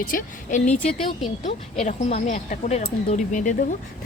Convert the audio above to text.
এর নিচেতেও কিন্তু এরকম আমি একটা করে এরকম দড়ি বেঁধে দেবো।